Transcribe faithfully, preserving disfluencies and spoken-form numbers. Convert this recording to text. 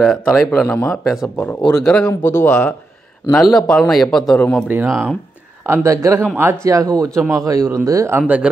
தலைப்பில் நம்ம பேச போகிறோம். ஒரு கிரகம் பொதுவாக நல்ல பலனை எப்போ தரும் அப்படின்னா, அந்த கிரகம் ஆட்சியாக உச்சமாக இருந்து அந்த கிரகம்.